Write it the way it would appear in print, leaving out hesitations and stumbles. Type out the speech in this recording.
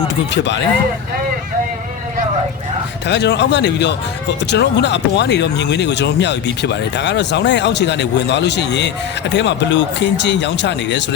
တစ်ခုဖြစ်ပါတယ်ဒါကကျွန်တော်အောက်ကနေပြီးတော့ကျွန်တော်ခုနအပေါ်ကနေတော့မြင်ကွင်းတွေကိုကျွန်တော်မျှဝေပြီးဖြစ်ပါတယ်ဒါကတော့ဇောင်းတိုင်းအောက်ခြေကနေဝင်သွားလို့ရှိရင်အထဲမှာဘယ်လိုခင်းကျင်းရောင်းချနေတယ်ဆို။